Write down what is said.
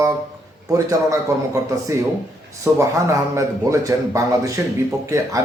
পরিচালনা কর্মকর্তা সিইও সুবহান আহমেদ বলেছেন, বাংলাদেশের বিপক্ষে।